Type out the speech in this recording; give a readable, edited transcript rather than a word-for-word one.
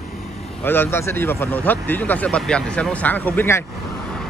Bây giờ chúng ta sẽ đi vào phần nội thất, tí chúng ta sẽ bật đèn để xem nó sáng hay không biết ngay.